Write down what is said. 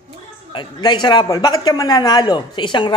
Like sa raffle, bakit ka mananalo sa isang